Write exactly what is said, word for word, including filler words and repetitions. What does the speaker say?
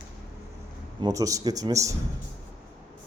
Motosikletimiz.